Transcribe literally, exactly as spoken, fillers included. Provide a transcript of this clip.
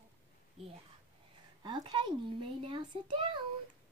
Yeah. Okay, you may now sit down.